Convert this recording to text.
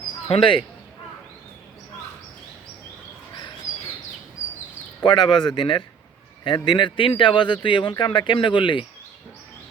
হুন্ডে কয়টা বাজে দিনের? হ্যাঁ, দিনের 3টা বাজে, তুই এমন কামটা কেমনে করলি?